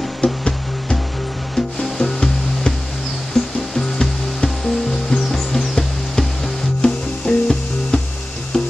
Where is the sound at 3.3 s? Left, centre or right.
Centre.